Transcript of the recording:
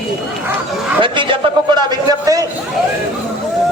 ప్రతి జతకు కూడా విజ్ఞప్తి.